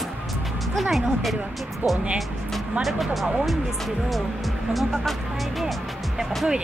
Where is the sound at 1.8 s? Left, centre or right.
Right.